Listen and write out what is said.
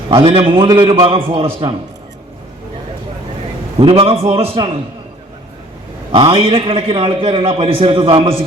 അതിന്റെ മൂന്നിലൊരു ഭാഗം ഫോറസ്റ്റാണ്, ഒരു ഭാഗം ഫോറസ്റ്റാണ്. ആയിരക്കണക്കിന് ആൾക്കാരാണ് ആ പരിസരത്ത് താമസിക്കുന്നത്.